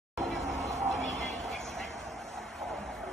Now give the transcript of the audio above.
お願いいたします。